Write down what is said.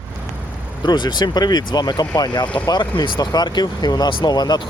Друзі, всім привіт! З вами компанія «Автопарк», місто Харків. І у нас нове надходження.